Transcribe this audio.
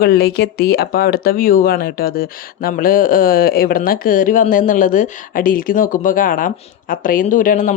മുകളിലേക്ക് എത്തി. അപ്പോൾ അവിടുത്തെ വ്യൂ ആണ് കേട്ടോ അത്. നമ്മൾ എവിടെ നിന്നാണ് കയറി വന്നതെന്നുള്ളത് അടിയിലേക്ക് നോക്കുമ്പോൾ കാണാം. അത്രയും ദൂരമാണ്.